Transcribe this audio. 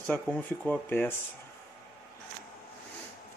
Como ficou a peça.